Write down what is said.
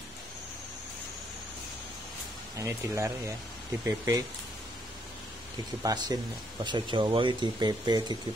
Nah, ini diler ya, di PP, dikipasin, bahasa Jawa di PP.